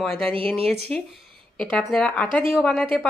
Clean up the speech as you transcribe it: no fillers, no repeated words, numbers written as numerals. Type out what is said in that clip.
ময়দা নিয়ে নিয়েছি। এটা আপনারা আটা দিয়েও বানাতে পারেন।